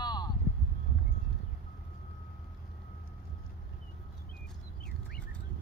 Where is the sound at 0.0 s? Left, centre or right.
Centre.